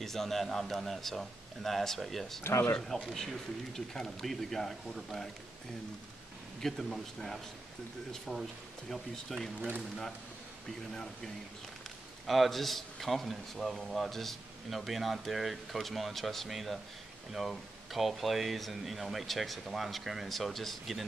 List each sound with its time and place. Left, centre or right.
0.0 s a man's voice: centre
2.4 s speech: left
3.1 s speech: centre
6.6 s a man's voice: centre
12.3 s a man's voice: centre